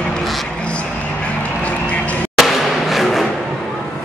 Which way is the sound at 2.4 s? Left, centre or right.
Centre.